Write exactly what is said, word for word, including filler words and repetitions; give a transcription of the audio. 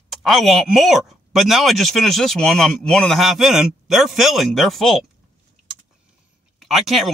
I want more. But now I just finished this one. I'm one and a half in, and they're filling. They're full. I can't really.